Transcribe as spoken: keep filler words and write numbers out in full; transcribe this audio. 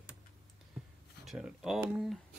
Turn it on.